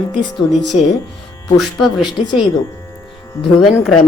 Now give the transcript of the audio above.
സ്തുതിച്ച് പുഷ്പവൃഷ്ടി ചെയ്തു. ധ്രുവൻ.